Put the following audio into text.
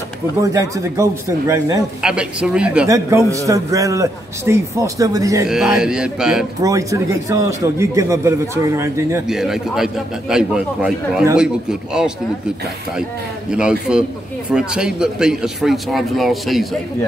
We're going down to the Goldstone ground now. Amex Arena. The Goldstone ground. Steve Foster with his headband. Yeah, the headband. Yeah, Brighton against Arsenal. You give them a bit of a turnaround, didn't you? Yeah, they weren't great, Brian. No. We were good. Arsenal were good that day. You know, for a team that beat us 3 times last season.